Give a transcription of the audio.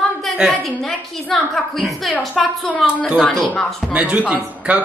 Da nedim neki, znam kako izgledaš facom, ali ne zanimaš me. Međutim, kako